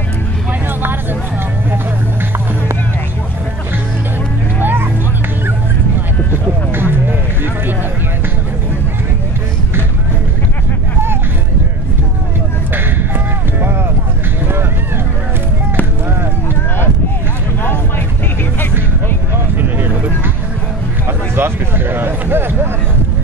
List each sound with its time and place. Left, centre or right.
6.7 s music: right
13.6 s vehicle: right
21.4 s a sound: right